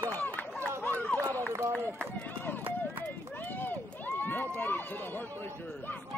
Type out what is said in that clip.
Good job, everybody. Now batting for the Heartbreakers,